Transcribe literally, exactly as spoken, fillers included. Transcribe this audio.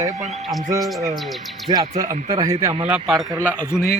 आहे, पण आमचं अ, जे आजचं अंतर आहे ते आम्हाला पार करायला अजूनही.